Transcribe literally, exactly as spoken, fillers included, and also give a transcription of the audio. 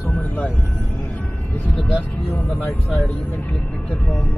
So many lights. This is the best view on the night side. You can click picture from.